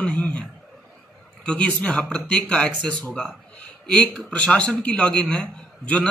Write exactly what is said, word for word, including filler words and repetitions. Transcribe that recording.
नहीं है, क्योंकि इसमें प्रत्येक का एक्सेस होगा। एक प्रशासन की लॉगिन है जो न।